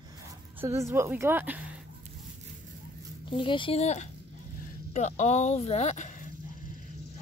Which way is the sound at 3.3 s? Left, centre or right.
Left.